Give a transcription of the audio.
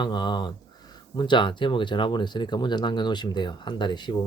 문자 제목에 전화번호 있으니까 문자 남겨놓으시면 돼요. 한 달에 15.